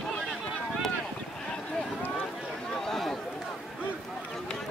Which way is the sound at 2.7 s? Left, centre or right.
Centre.